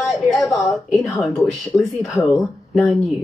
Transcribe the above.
Ever. In Homebush, Lizzie Pearl, 9 News.